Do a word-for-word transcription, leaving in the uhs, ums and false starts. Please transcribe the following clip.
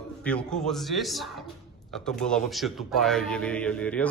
Пилку вот здесь, а то была вообще тупая, еле-еле резала.